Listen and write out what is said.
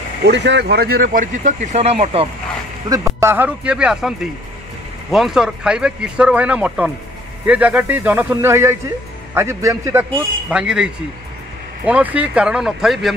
ଓଡ଼ିଶାରେ ଘରେ ଘରେ ପରିଚିତ କିଶୋର ମଟନ। ଯଦି ବାହାରୁ କିଏ ବି ଆସନ୍ତି ଭୁବନେଶ୍ୱର, ଖାଇବେ କିଶୋର ଭାଇନା ମଟନ। ଏ ଜାଗାଟି ଜନଶୂନ୍ୟ ହୋଇଯାଇଛି। ଆଜି ବିଏମ୍ସି ତାକୁ ଭାଙ୍ଗି ଦେଇଛି କୌଣସି କାରଣ ନଥାଇ। ବିଏମ୍ସି।